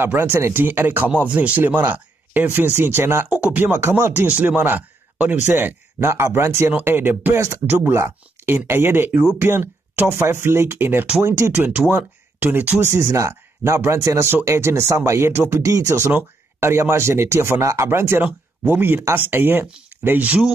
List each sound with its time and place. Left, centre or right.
0.0 s speech: right
3.3 s speech: centre
5.9 s speech: right
12.8 s speech: right